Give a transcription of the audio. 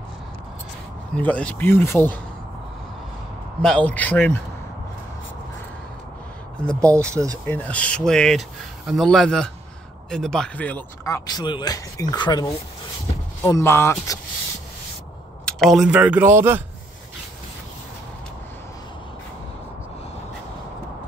And you've got this beautiful metal trim and the bolsters in a suede, and the leather in the back of here looks absolutely incredible, unmarked, all in very good order.